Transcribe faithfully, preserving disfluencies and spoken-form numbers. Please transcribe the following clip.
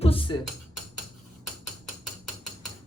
루푸스.